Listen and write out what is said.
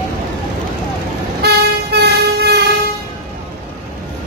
(no speech)